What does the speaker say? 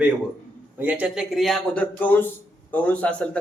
मग याच्यातल्या क्रिया अगोदर कंस, कंस असेल तर.